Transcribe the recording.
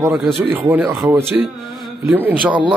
وبركاته. إخواني أخواتي، اليوم إن شاء الله.